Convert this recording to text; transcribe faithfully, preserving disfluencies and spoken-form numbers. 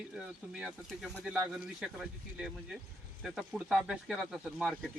अं, तुम्ही आता त्याच्यामध्ये लागण वीस एकराची केली आहे, म्हणजे त्याचा पुढचा अभ्यास केलाच असेल मार्केटिंग.